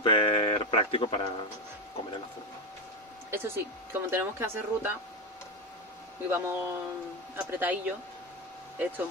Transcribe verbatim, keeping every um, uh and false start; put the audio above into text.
Súper práctico para comer en la furgo. Eso sí, como tenemos que hacer ruta y vamos apretadillo, esto es